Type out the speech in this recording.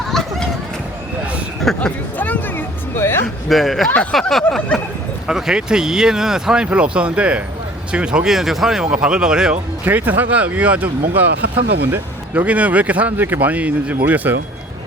아, 지금 촬영 중이신 거예요? 네. 아까 게이트 2에는 사람이 별로 없었는데 지금 저기는 지금 사람이 뭔가 바글바글해요. 게이트 4가 여기가 좀 뭔가 핫한가 본데? 여기는 왜 이렇게 사람들이 이렇게 많이 있는지 모르겠어요.